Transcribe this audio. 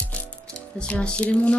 私は汁物。